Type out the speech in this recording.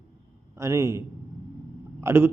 అని అడుగు.